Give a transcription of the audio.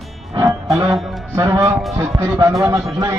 Hello, सर्व शेतकरी बांधवांना सूचना आहे.